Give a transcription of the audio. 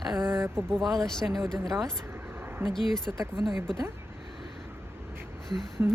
Побувала ще не один раз. Надіюся, так воно і буде.